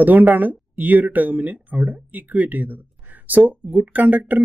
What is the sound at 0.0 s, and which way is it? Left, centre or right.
Speech, right.